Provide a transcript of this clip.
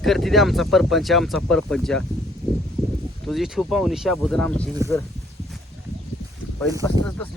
करते ते आमचा परपंच, आमचा परपंच. तुझी ठेव पाहुणी शाबुदन आमची ही कर. पहिल्यापासूनच तसली.